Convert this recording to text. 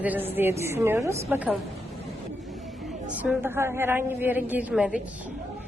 Diye düşünüyoruz. Bakalım. Şimdi daha herhangi bir yere girmedik.